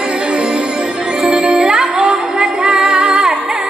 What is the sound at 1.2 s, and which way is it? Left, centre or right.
Music, right.